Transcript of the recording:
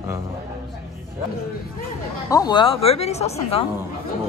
어, 뭐야? Mulberry 소스인가? 어, 뭐.